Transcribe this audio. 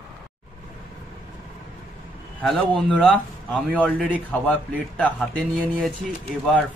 Hello বন্ধুরা, আমি already খাবার প্লেটটা হাতে নিয়ে নিয়েছি। এবার